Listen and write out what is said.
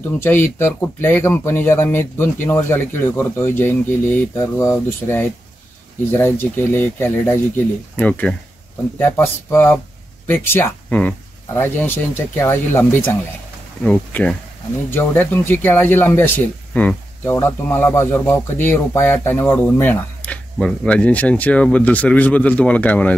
तुमच्या इतर कुठल्याही कंपनीच्या आता मी 2-3 वर्ष झाले केळी करतोय, जैन केले, इतर दुसरे आहेत, इस्रायलचे केले, कॅलेडाचे केले. पण त्या पेक्षा राजन केळाची लांबी चांगली आहे. आणि जेवढ्या तुमची केळाची लांबी असेल तेवढा तुम्हाला बाजारभाव कधी रुपया आठाने वाढवून मिळणार. बरं, राजन बद्दल, सर्व्हिसबद्दल तुम्हाला काय म्हणायचं?